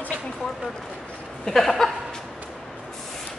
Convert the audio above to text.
Took me 4 Burger Kings.